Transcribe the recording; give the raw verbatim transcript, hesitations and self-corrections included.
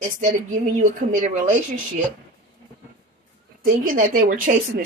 instead of giving you a committed relationship, thinking that they were chasing the